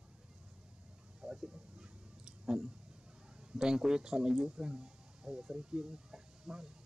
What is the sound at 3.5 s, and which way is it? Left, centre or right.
Speech, centre.